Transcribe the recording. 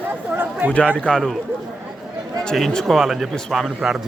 పూజాధికాలు చేయించుకోవాలని చెప్పి స్వామిని ప్రార్థి.